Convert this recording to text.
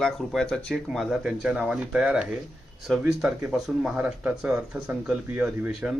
लाख रुपयाचा चेक माझा त्यांच्या नावाने तयार आहे. 26 तारखेपासून महाराष्ट्राचं अर्थसंकल्पीय अधिवेशन.